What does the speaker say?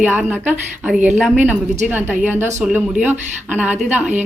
யாருனாக்கா அது எல்லாமே நம்ம விஜயகாந்த் ஐயா தான் சொல்ல முடியும். ஆனால் அதுதான்.